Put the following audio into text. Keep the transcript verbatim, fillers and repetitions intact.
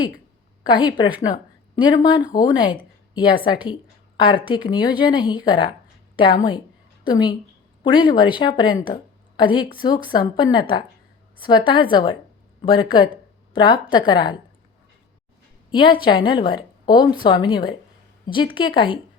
काही प्रश्न निर्माण होऊ नयेत यासाठी आर्थिक नियोजनही करा. त्यामुळे तुम्ही पुढील वर्षापर्यंत अधिक सुख संपन्नता, स्वतःजवळ बरकत प्राप्त कराल. या चॅनलवर ओम स्वामिनीवर जितके काही.